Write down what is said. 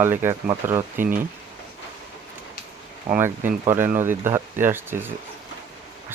মালিক একমাত্র তিনি। অনেকদিন পরে নদীর ধার দিয়ে আসছি।